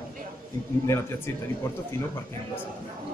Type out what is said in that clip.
Nella piazzetta di Portofino partendo da Santa Maria.